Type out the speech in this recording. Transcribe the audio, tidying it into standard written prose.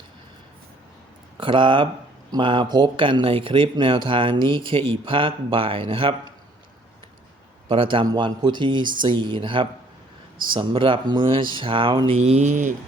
ครับมาพบกันในคลิปแนวทางนิเคอิภาคบ่ายนะครับ ประจำวันพุธที่ 4 นะครับ สำหรับเมื่อเช้านี้